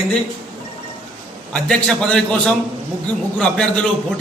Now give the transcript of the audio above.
అధ్యక్ష పదవి కోసం ముగ్గురు అభ్యర్థులు పోటీ.